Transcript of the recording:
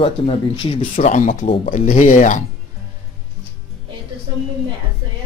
الوقت ما بيمشيش بالسرعة المطلوبة اللي هي يعني تصمم السيارة.